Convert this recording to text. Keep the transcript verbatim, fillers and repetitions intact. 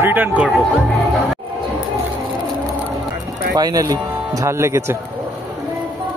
Return করব। Finally ঝাল লেগেছে।